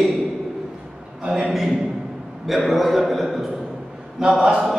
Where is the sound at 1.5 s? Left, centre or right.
Centre.